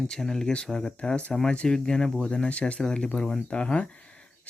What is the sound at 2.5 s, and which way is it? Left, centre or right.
Speech, left.